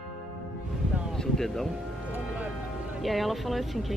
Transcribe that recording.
Seu dedão. E aí ela falou assim que